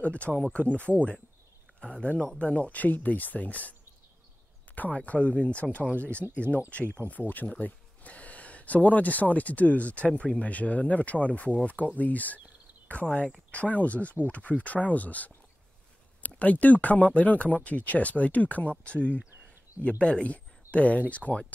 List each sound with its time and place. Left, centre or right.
0.0 s speech: left
4.7 s speech: left
21.2 s speech: centre